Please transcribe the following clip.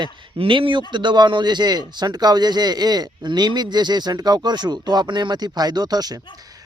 નીમયુક્ત દવાનો જે છે છંટકાવ જે છે એ નિયમિત જે છે છંટકાવ કરશું તો આપણને એમાંથી ફાયદો થશે.